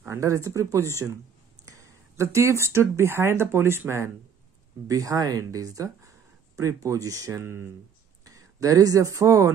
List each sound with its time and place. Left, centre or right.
0.0 s speech: right
4.8 s speech: right
5.4 s speech: right
7.3 s speech: right
8.3 s speech: right